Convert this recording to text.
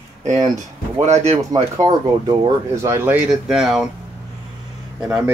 And what I did with my cargo door is I laid it down and I made